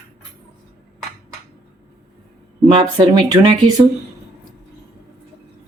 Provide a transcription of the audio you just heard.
માપસર મીઠું નાખીશું.